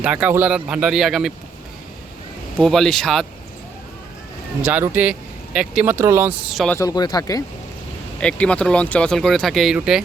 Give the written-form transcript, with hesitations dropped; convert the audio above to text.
ঢাকা হুলারহাট ভান্ডারিয়া আগামী পূবালী 7, যা রুটে একটিমাত্র লঞ্চ চলাচল করে থাকে, একটিমাত্র লঞ্চ চলাচল করে থাকে এই রুটে।